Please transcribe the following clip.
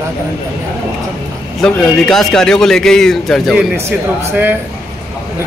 मतलब विकास कार्यों को लेकर ही चर्चा हुई। निश्चित रूप से।